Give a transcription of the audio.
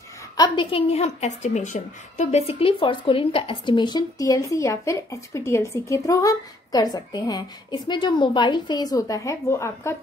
अब देखेंगे हम एस्टिमेशन। तो बेसिकली फॉर्सकोलिन का एस्टिमेशन TLC या फिर HPTLC के थ्रू हम कर सकते हैं। इसमें जो मोबाइल फेज होता है वो आपका